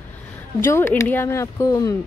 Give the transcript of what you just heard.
जो इंडिया में आपको।